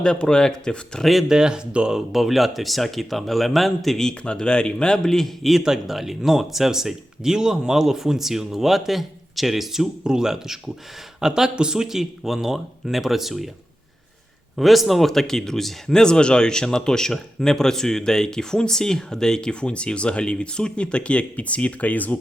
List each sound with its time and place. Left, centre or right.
0.0 s speech: left
1.3 s speech: centre
2.0 s speech: centre
4.2 s speech: left
5.0 s speech: centre
10.0 s speech: centre
14.5 s speech: centre; by 22.2 s left